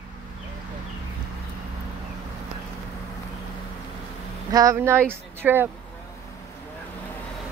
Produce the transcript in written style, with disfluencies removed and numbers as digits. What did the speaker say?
Have a nice trip.